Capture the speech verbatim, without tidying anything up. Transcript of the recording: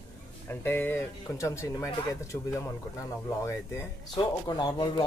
అంటే కొంచెం సినిమాటిక్ అయితే చూపిద్దాం అనుకుంటున్నాను నా వ్లాగ్ అయితే. సో ఒక నార్మల్ వ్లాగ్.